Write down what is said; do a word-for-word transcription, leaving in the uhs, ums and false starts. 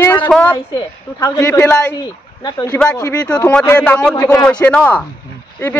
চব দি পেলাই কিবা কিবিটো তোমাতে ডাঙৰ দীঘল হৈছে ন। এই।